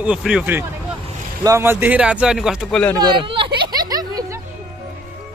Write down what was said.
उफ्री उफ्री। ल मैले देखिरहेको छु अनि कस्तो कसले गर।